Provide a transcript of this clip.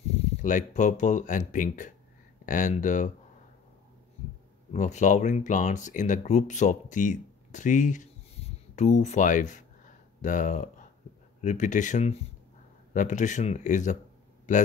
like purple and pink, and flowering plants in the groups of the 3 to 5. The repetition is a pleasant.